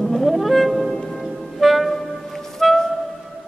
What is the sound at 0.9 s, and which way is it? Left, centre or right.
Music, centre.